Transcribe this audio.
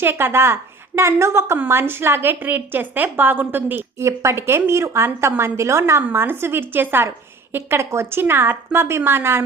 కదా, నన్ను ఒక మనిషిలాగే ట్రీట్ చేస్తే బాగుంటుంది. ఇప్పటికే మీరు అంతమందిలో నా మనసు విరిచేశారు. ఇక్కడికి వచ్చి నా ఆత్మాభిమానాన్ని.